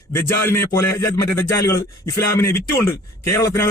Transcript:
ദജ്ജാലിനെ പോലെ മറ്റേ ദജ്ജാലുകൾ ഇസ്ലാമിനെ വിറ്റുകൊണ്ട് കേരളത്തിനകത്ത്.